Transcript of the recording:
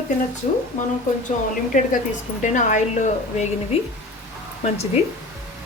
తినచ్చు, మనం కొంచెం లిమిటెడ్గా తీసుకుంటేనే ఆయిల్లో వేగినవి మంచిది.